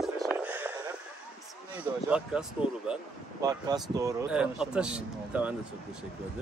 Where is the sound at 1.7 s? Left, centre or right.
Centre.